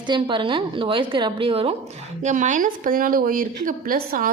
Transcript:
Time பாருங்கள், இந்த Y square அப்படியே வரும். இங்கே மைனஸ் 14 ஒய் இருக்குது, இங்கே ப்ளஸ் 6.